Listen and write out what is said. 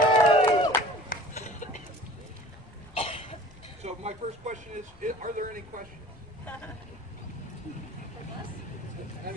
So my first question is, are there any questions?